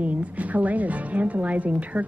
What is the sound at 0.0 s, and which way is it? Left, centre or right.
A woman's voice, right.